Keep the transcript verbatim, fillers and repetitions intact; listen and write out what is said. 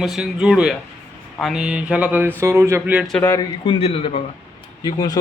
Machine जोडूया. आणि ह्याला तर सौर ऊर्जा प्लेटचं डायरेक्ट इकून दिलेलं आहे बघा, इकून.